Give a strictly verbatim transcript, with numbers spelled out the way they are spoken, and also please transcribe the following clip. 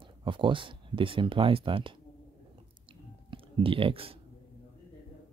Of course, this implies that dx.